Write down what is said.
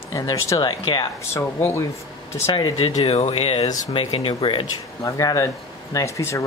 And there's still that gap. So what we've decided to do is make a new bridge. I've got a nice piece of